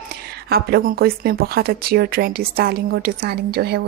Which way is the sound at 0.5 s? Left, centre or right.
Right.